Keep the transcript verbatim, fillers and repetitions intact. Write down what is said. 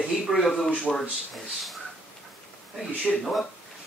Hebrew of those words is? Now you should know it.